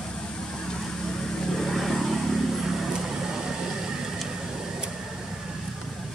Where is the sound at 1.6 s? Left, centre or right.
Centre.